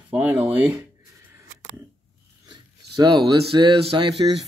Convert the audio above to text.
Finally. So, this is Sonic Series